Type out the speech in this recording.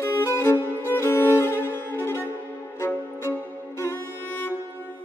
(no speech)